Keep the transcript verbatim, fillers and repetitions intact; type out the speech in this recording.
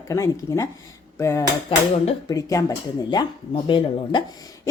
എനിക്കിങ്ങനെ കൈ കൊണ്ട് പിടിക്കാൻ പറ്റുന്നില്ല, മൊബൈലുള്ളതുകൊണ്ട്.